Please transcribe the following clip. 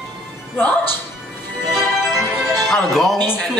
Rog? I'd have gone too.